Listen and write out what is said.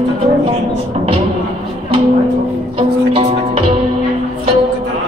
사진.